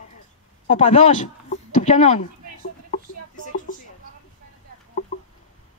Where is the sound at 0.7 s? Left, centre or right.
Centre.